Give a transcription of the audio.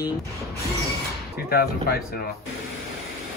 2005 Cinema.